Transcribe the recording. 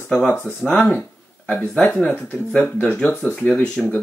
Оставаться с нами. Обязательно этот рецепт дождется в следующем году.